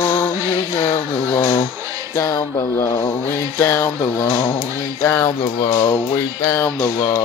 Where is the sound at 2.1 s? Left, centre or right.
Left.